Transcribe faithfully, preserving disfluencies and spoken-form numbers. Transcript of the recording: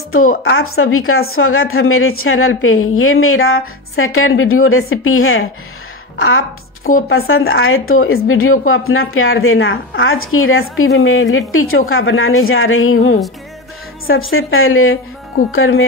तो आप सभी का स्वागत है मेरे चैनल पे। ये मेरा second video recipe है। आपको पसंद आए तो इस वीडियो को अपना प्यार देना। आज की रेसिपी में मैं लिट्टी चोखा बनाने जा रही हूँ। सबसे पहले कुकर में।